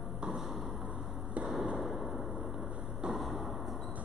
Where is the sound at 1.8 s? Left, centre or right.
Centre.